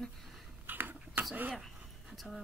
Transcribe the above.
So yeah, that's all.